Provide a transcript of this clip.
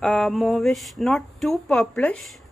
Mauvish, not too purplish.